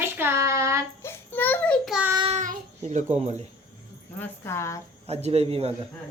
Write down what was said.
नमस्कार. नमस्कार. इकडं कोमल आहे. नमस्कार. आजीबाई बी माझा.